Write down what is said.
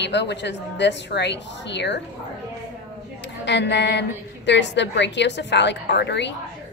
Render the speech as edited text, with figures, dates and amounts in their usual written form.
Which is this right here. And then there's the brachiocephalic artery.